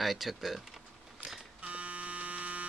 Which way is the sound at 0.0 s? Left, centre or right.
Centre.